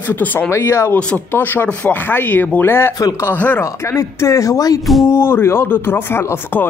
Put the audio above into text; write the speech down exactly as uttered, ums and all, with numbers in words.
وتسعمية وستاشر في حي بولاق في القاهرة. كانت هوايته رياضة رفع الأثقال.